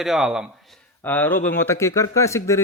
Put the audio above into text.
Матеріалом. Робимо такий каркасик.